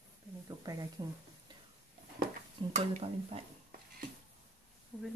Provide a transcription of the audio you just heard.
Peraí que eu pego aqui um coisa pra limpar.